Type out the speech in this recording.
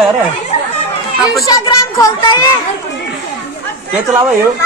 यार? इंस्टाग्राम खोलता है। क्या चलावा यो?